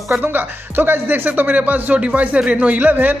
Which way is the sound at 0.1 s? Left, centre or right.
Right.